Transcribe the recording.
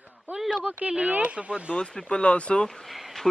उन लोगों के लिए। And also for those people also.